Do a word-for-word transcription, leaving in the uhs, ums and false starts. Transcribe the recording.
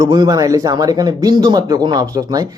মরুভূমি বানাইলেছে, আমার এখানে বিন্দু মাত্র কোনো আফসোস নাই।